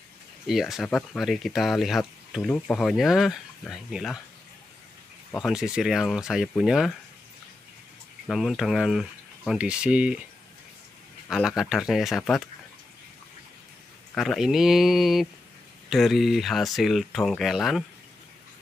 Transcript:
Iya sahabat, mari kita lihat dulu pohonnya. Nah, inilah pohon sisir yang saya punya, namun dengan kondisi ala kadarnya ya sahabat, karena ini dari hasil dongkelan.